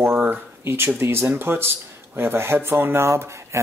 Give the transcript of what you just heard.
For each of these inputs, we have a headphone knob.